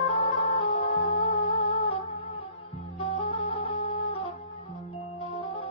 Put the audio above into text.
(no speech)